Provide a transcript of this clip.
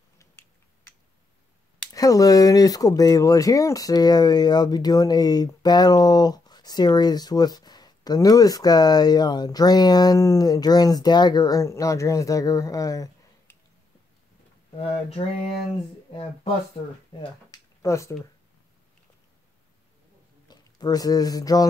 Hello, New School Beyblade here, and today I'll be doing a battle series with the newest guy, Dran's Dagger, or not Dran's Dagger, Dran's Buster, yeah, Buster, versus John.